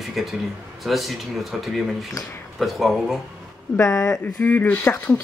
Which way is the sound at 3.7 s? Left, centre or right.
Left.